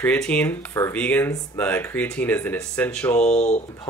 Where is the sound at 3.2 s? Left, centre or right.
Left.